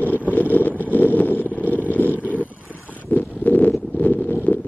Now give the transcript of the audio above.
(no speech)